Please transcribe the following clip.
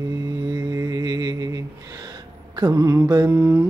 Kamban.